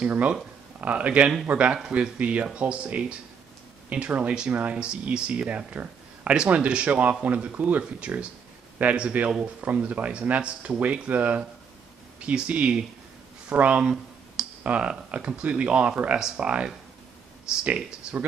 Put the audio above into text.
Remote. Again, we're back with the Pulse 8 internal HDMI CEC adapter. I just wanted to show off one of the cooler features that is available from the device, and that's to wake the PC from a completely off or S5 state. So we're